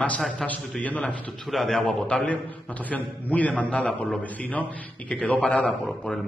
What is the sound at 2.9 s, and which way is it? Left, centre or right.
A man's voice, left.